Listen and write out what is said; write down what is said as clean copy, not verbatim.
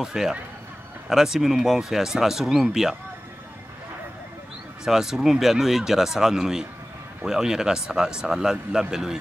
Fɛ yan, race minnu b'anw fɛ yan, saga surunninw bi yan, saga surunninw bɛ yan, n'o ye jara saga ninnu ye, o ye anw yɛrɛ ka saga labɛnlenw ye.